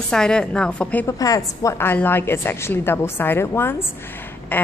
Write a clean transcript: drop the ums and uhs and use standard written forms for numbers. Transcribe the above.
Sided. Now for paper pads, what I like is actually double-sided ones.